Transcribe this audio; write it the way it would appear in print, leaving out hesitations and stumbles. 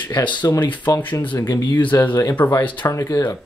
It has so many functions and can be used as an improvised tourniquet, a